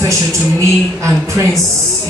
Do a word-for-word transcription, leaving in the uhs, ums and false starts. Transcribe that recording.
Special to me and Prince.